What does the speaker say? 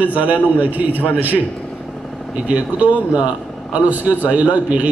Tsala nongu no ithivana shi. Ike kutomo no alosükeu tsa ilo pighi.